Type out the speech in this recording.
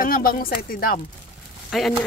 Nga bangus ay ti dam. Ay, anya.